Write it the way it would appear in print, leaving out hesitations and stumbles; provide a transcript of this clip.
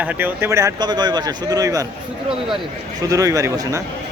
হাটেও তেবাড়িয়া হাট কবে কবে বসে? শুধু রবিবার? শুধু রবিবারই। শুধু রবিবারই বসে না?